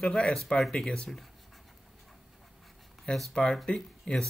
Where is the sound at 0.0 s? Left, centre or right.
Centre.